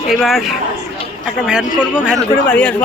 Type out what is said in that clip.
এবার একটা ভ্যান করবো, ভ্যান করে বাড়ি আসবো।